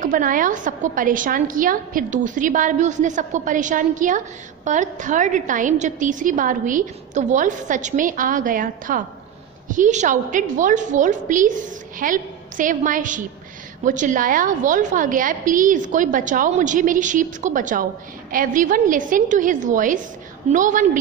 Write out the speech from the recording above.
बनाया, सबको परेशान किया। फिर दूसरी बार भी उसने सबको परेशान किया, पर थर्ड टाइम जब तीसरी बार हुई तो वॉल्फ सच में आ गया था। He shouted, "Wolf, wolf, please help save my sheep." वो चिल्लाया, वॉल्फ आ गया है, प्लीज़ कोई बचाओ मुझे, मेरी शीप्स को बचाओ। Everyone listen to his voice, no one.